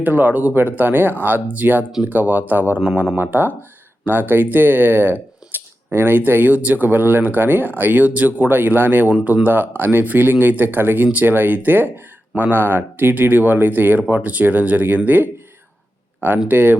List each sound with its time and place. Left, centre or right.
0.0 s speech: right
16.5 s speech: right